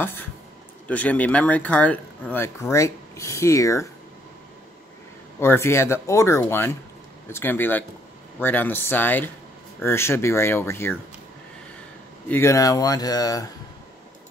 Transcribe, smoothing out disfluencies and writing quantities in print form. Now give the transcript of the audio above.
There's going to be a memory card like right here, or if you have the older one, it's going to be like right on the side, or it should be right over here. You're going to want to